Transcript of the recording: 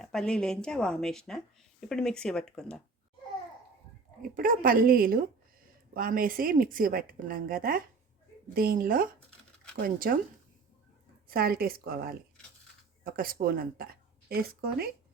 పల్లీలు వేయించా, వామేసిన. ఇప్పుడు మిక్సీ పట్టుకుందాం. ఇప్పుడు పల్లీలు వామేసి మిక్సీ పట్టుకున్నాం కదా, దీనిలో కొంచెం సాల్ట్ వేసుకోవాలి, ఒక స్పూన్ అంతా వేసుకొని.